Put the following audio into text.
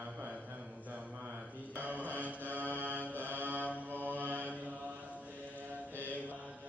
Sikkhāpadaṃ samādiyāmi. Bhagavatā dhammo sandiṭṭhiko